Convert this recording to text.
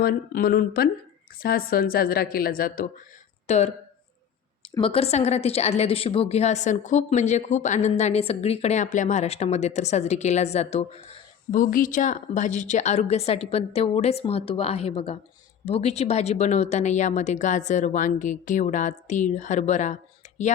म्हणून पण हा सण साजरा केला जातो. तर मकर संक्रांतीच्या आदल्या दिवशी भोगी हा सण खूप म्हणजे खूप आनंदाने सगळीकडे आपल्या महाराष्ट्रामध्ये तर साजरी केला जातो. भोगीच्या भाजीचे आरोग्यासाठी पण तेवढेच महत्त्व आहे बघा. भोगीची भाजी बनवताना यामध्ये गाजर, वांगे, घेवडा, तीळ, हरभरा या.